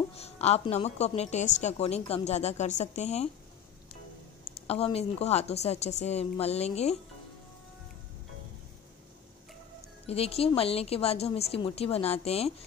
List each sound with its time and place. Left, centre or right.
0.1 s a woman's voice: left
4.6 s a woman's voice: left
10.0 s a woman's voice: left